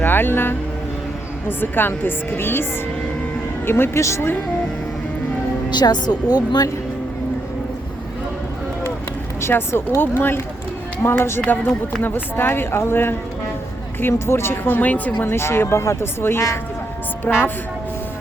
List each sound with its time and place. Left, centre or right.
0.0 s speech: left
3.7 s speech: left
4.0 s speech: left
5.8 s speech: left
9.4 s speech: left